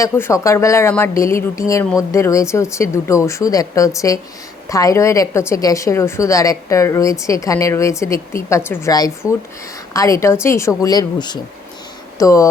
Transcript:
দেখো সকালবেলার আমার ডেলি রুটিনের মধ্যে রয়েছে হচ্ছে দুটো ওষুধ, একটা হচ্ছে থাইরয়েড, একটা হচ্ছে গ্যাসের ওষুধ, আর একটা রয়েছে এখানে রয়েছে দেখতেই পাচ্ছ ড্রাই ফ্রুট, আর এটা হচ্ছে ইসবগুলের ভুসি। তো।